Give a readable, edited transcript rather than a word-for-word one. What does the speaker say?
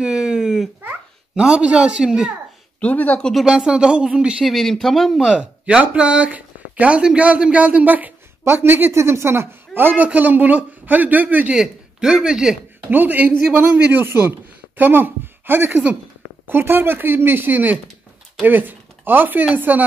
Ne yapacağız şimdi? Dur bir dakika dur, ben sana daha uzun bir şey vereyim, tamam mı? Yaprak. Geldim geldim geldim bak. Bak ne getirdim sana. Al bakalım bunu. Hadi döv böceği. Döv böceği. Ne oldu, emziği bana mı veriyorsun? Tamam. Hadi kızım. Kurtar bakayım beşiğini. Evet. Aferin sana.